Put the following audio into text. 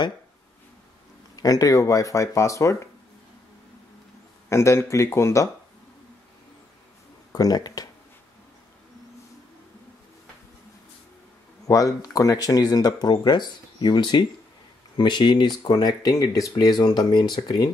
Enter your Wi-Fi password and then click on the connect. While connection is in the progress, you will see machine is connecting. It displays on the main screen.